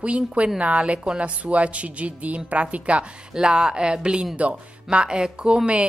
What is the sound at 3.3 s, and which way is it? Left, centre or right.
Speech, centre.